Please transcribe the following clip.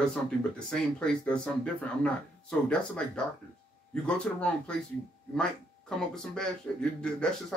Something, but the same place does something different. I'm not. So that's like doctors. You go to the wrong place, you might come up with some bad shit. That's just how.